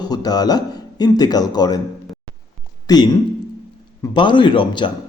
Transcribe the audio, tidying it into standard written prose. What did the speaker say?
তাআলা ইন্তেকাল করেন। 3. 12ই রমজান।